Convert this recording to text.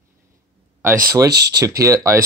I switched to